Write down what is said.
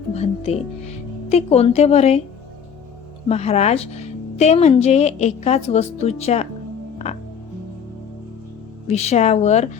भंते, ते कोणते बरे? महाराज, ते म्हणजे एकाच वस्तूच्या विषयावर.